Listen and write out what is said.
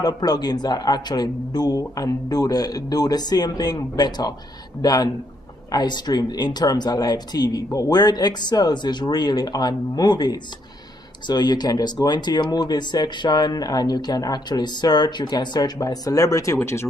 Other plugins that actually do the same thing better than iStream in terms of live TV. But where it excels is really on movies. So you can just go into your movies section and you can actually search. You can search by celebrity, which is